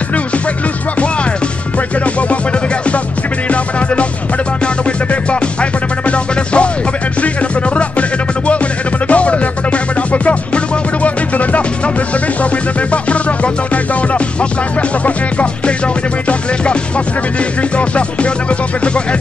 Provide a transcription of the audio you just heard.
Loose, break loose, rock wide. Break it up, what, when we get stuck. Skibidi down, down the lock. On the banana with the big bar. I ain't gonna, I'm gonna stop. I'm an MC and I'm gonna rap with it, and I'm gonna work with it, and I'm gonna go with the left, with the right, with the uppercut. With the work, with the work, into the nut. Now this is so in the big back, but I got no night down. I'm like rest, I got anchor. Stay down in the range, I click up. My skibidi drink dosa. You'll never go physical.